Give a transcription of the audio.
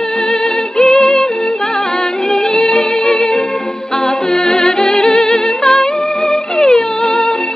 銀盤にあふるる帰りよ。